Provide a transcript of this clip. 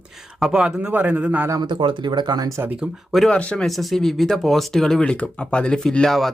അപ്പോൾ അതെന്ന് പറയുന്നത് നാലാമത്തെ കോളത്തിൽ ഇവിടെ കാണാൻ സാധിക്കും. ഒരു വർഷം SSC വിവിധ പോസ്റ്റുകൾ വിളിക്കും. അപ്പോൾ അതിൽ ഫില്ലാവാത്ത